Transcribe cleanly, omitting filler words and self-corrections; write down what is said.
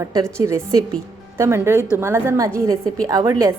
मटरची recipe. तर मंडळी, तुम्हाला जर माझी ही रेसिपी आवडली असेल.